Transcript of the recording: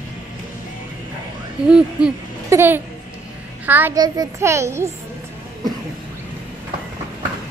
How does it taste?